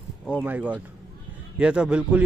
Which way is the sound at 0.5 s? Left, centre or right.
Centre.